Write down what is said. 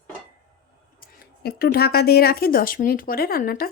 একটু ঢাকা দিয়ে রাখি, 10 মিনিট পরে রান্নাটা।